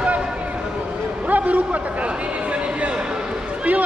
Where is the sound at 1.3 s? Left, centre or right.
Right.